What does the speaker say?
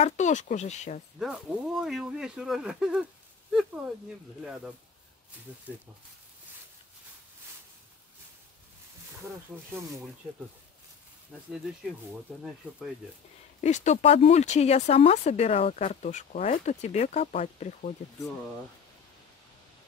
Картошку же сейчас. Да, ой, весь урожай одним взглядом засыпал. Хорошо, еще мульча тут. На следующий год она еще пойдет. И что, под мульчей я сама собирала картошку, а эту тебе копать приходится. Да.